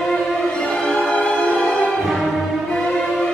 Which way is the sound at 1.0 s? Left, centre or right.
Left.